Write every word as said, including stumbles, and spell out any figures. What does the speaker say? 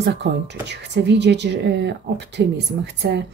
Zakończyć. Chcę widzieć optymizm, chcę.